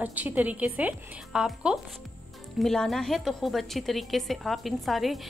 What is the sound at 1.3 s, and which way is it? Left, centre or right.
Speech, centre.